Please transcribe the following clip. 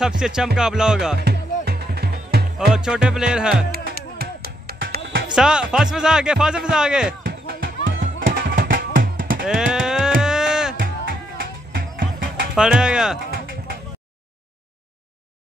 सबसे अच्छा मुकाबला होगा और छोटे प्लेयर है। फंस फंसा के, फंस फंसा के। ए, पड़ेगा।